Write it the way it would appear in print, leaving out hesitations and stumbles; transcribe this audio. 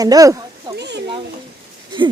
เด้อ.